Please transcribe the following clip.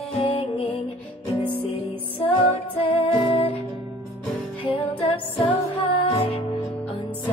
Hanging in the city so dead, held up so high on.